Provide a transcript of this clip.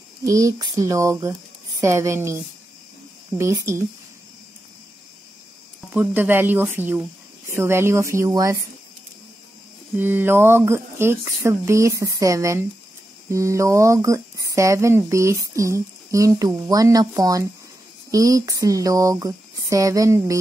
X log 7e base e. Put the value of u. So value of u was log x base 7 log 7 base e into 1 upon x log 7 base.